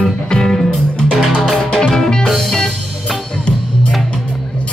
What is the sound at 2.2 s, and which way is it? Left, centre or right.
Music, centre.